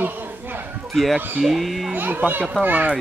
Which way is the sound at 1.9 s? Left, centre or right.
Right.